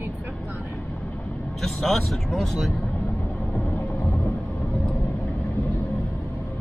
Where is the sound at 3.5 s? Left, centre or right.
Left.